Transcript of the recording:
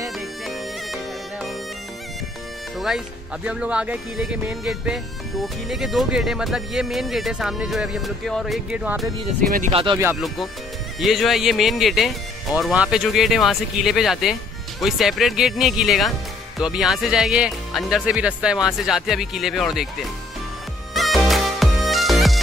देखते हैं किले पे कैसा रहता है। तो गाइस अभी हम लोग आ गए किले के मेन गेट पे। तो किले के दो गेट है, मतलब ये मेन गेट है सामने जो है अभी हम लोग के, और एक गेट वहाँ पे भी है, जैसे कि मैं दिखाता हूँ अभी आप लोग को। ये जो है ये मेन गेट है और वहाँ पे जो गेट है वहाँ से किले पे जाते हैं, कोई सेपरेट गेट नहीं है किले का। तो अभी यहाँ से जाएंगे, अंदर से भी रास्ता है, वहाँ से जाते हैं अभी किले पे और देखते हैं।